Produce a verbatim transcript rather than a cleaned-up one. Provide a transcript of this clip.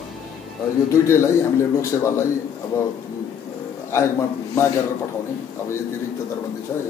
यो दुइटैलाई हामीले लोकसेवालाई अब आयोगमा माग गरेर पठाउने। अब यति रिक्त दरबन्दी छ।